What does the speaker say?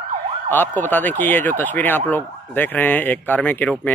आपको बता दें कि ये जो तस्वीरें आप लोग देख रहे हैं एक कारवें के रूप में।